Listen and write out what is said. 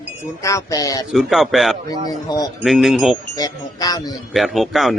098 098 116 116 8691 8691